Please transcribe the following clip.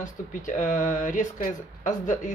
Наступить резкое